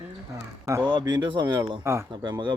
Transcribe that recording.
അപ്പോൾ അബീന്റെ സമയമാണല്ലോ. അപ്പൊ നമുക്ക്.